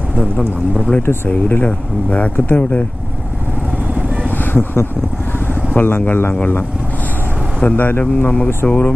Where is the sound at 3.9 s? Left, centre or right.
Right.